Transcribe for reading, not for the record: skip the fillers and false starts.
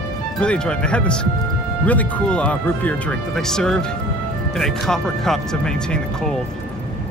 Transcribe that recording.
Really enjoyed it. They had this really cool root beer drink that they served in a copper cup to maintain the cold.